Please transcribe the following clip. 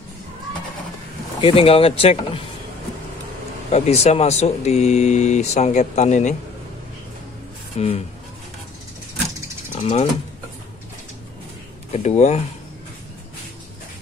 Oke, tinggal ngecek nggak bisa masuk di sangketan ini. Aman. Kedua.